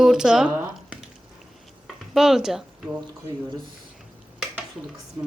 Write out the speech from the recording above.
Yoğurta. Bolca. Yoğurt koyuyoruz. Sulu kısmını.